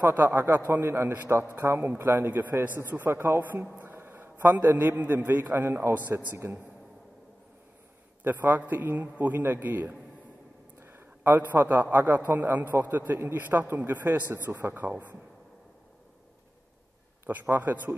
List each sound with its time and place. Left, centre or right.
0.0 s a man's voice: right
6.1 s a man's voice: right
8.2 s a man's voice: right
17.3 s a man's voice: right